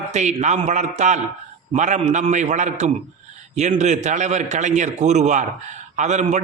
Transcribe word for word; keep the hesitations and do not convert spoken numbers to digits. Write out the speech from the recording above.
மரத்தை நாம் வளர்த்தால் மரம் நம்மை வளர்க்கும் என்று தலைவர் கலைஞர் கூறுவார். அதன்படி.